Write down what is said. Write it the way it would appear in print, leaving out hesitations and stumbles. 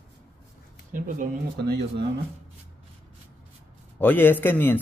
Siempre es lo mismo con ellos, nada más. Oye, es que ni en